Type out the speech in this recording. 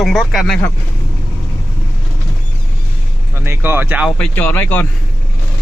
ส่งรถกันนะครับ ตอนนี้ก็จะเอาไปจอดไว้ก่อน